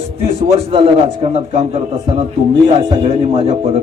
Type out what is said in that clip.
35 वर्ष झालं राजकारणात काम करत असताना तुम्ही सगळ्यांनी माझ्या.